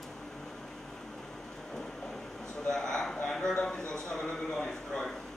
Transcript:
So the app, Android app is also available on F-Droid.